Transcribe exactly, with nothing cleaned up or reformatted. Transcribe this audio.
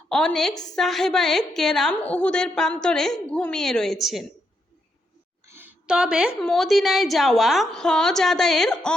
অনেক সাহাবায়ে কেরাম উহুদের প্রান্তরে ঘুমিয়ে রয়েছেন। তবে মদিনায় যাওয়া হজ আদায়ের।